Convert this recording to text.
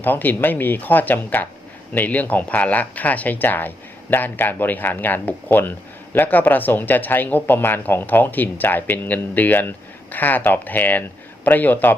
ท้องถิ่นไม่มีข้อจำกัดในเรื่องของภาระค่าใช้จ่าย ด้านการบริหารงานบุคคล และก็ประสงค์จะใช้งบประมาณของท้องถิ่นจ่ายเป็นเงินเดือน ค่าตอบแทน ประโยชน์ตอบ